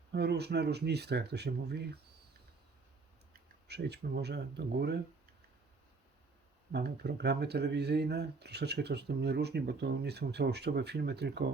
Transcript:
No, różne, różniste, jak to się mówi. Przejdźmy może do góry. Mamy programy telewizyjne. Troszeczkę to się tym nie różni, bo to nie są całościowe filmy, tylko